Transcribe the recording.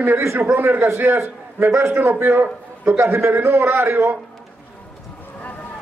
Ημερήσιου χρόνου εργασίας, με βάση τον οποίο το καθημερινό ωράριο.